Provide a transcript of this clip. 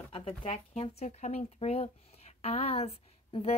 Of the deck, Cancer coming through as the